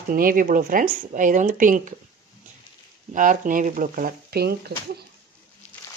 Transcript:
Navy blue friends. இது வந்து pink, dark navy blue colour, pink.